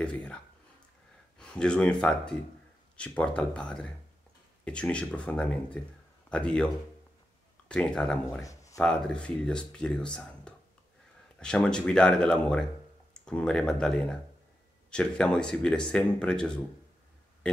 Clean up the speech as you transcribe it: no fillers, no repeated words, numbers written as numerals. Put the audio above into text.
E vera. Gesù infatti ci porta al Padre e ci unisce profondamente a Dio, Trinità d'amore, Padre, Figlio, Spirito Santo. Lasciamoci guidare dall'amore, come Maria Maddalena. Cerchiamo di seguire sempre Gesù.